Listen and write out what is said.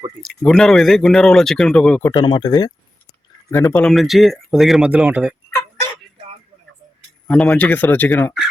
గుండెరవ ఇది, గుండెరవలో చికెన్ కొట్టు అనమాట. ఇది గండిపాలెం నుంచి ఉదయగిరి మధ్యలో ఉంటుంది. అన్న మంచిగా ఇస్తారు చికెన్.